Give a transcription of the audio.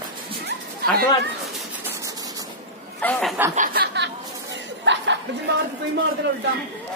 हटो हटो। मार तू ही मार देना उल्टा।